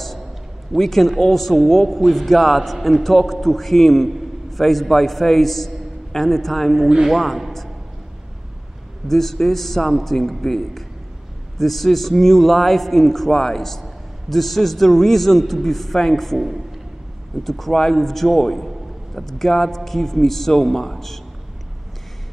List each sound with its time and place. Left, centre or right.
0.7 s a man's voice: centre
9.0 s a man's voice: centre